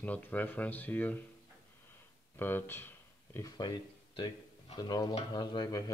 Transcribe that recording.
Not reference here, but if I take the normal hard drive I